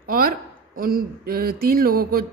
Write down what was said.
और उन तीन लोगों को।